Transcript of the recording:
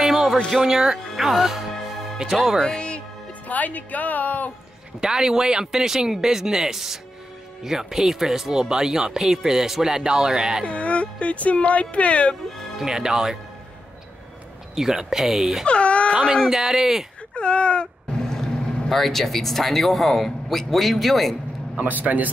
Game over, Junior. Ugh. It's over. Jeffy, it's time to go. Daddy, wait, I'm finishing business. You're gonna pay for this, little buddy. You're gonna pay for this. Where that dollar at? It's in my bib. Give me that dollar. You're gonna pay. Coming, Daddy. All right, Jeffy, it's time to go home. Wait, what are you doing? I'm gonna spend this